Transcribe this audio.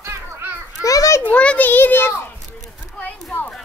They're like one of the easiest.